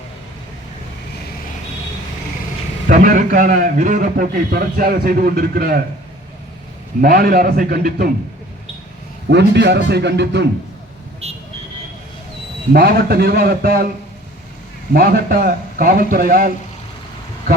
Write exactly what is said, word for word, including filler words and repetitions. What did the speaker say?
தமிழருக்கான விரோத போக்கை தொடர்ச்சியாக செய்து கொண்டிருக்கிற மாநில அரசை கண்டித்தும், ஒன்றிய அரசை கண்டித்தும், மாவட்ட நிர்வாகத்தால், மாவட்ட காவல்துறையால்.